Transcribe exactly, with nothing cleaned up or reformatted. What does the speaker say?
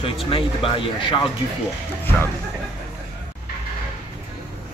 So it's made by uh, Charles Dufour. Charles.